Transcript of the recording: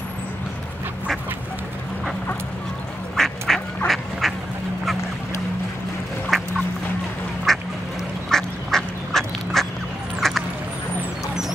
(no speech)